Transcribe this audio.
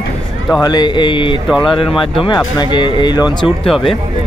তাহলে এই ট্রলারের মাধ্যমে আপনাকে এই লঞ্চে উঠতে হবে।